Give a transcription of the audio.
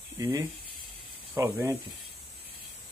E solventes.